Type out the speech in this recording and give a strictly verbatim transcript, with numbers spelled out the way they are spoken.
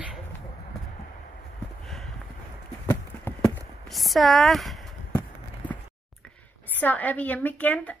Så, så er vi hjemme igen.